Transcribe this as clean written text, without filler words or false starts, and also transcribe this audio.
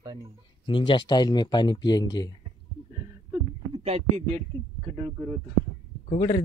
पानी। Ninja style में पानी पिएंगे। काय ते देड खडूळ करू। कुकड़।